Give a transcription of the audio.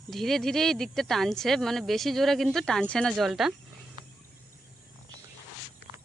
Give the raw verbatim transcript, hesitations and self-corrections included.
ধীরে ধীরে এই দিকটা টানছে, মানে বেশি জোরে কিন্তু টানছে না জলটা।